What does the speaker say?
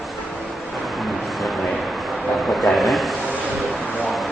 ยังไงเข้าใจไหม?